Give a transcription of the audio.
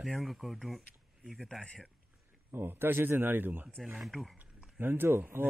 两个高中，一个大学。哦，大学在哪里读嘛？在兰州。兰州。哦。